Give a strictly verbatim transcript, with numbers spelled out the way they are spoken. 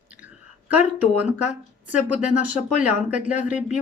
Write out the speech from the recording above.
Картонка, це буде наша полянка для грибів.